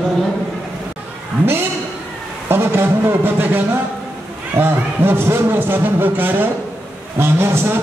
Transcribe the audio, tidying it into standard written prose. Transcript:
Main अब काठमाडौँ उपत्यकामा यो फोहोर व्यवस्थापनको कार्य।